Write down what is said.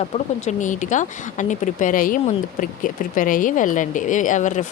అప్పుడు కొంచెం నీట్గా అన్నీ ప్రిపేర్ అయ్యి, ముందు ప్రిపేర్ అయ్యి వెళ్ళండి. ఎవరు.